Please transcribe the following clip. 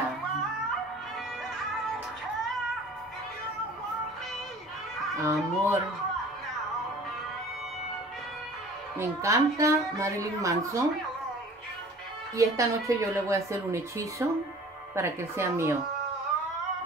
Amor. Me encanta Marilyn Manson. Y esta noche yo le voy a hacer un hechizo para que él sea mío.